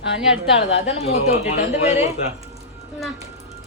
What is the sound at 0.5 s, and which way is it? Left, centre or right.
A woman's voice, left.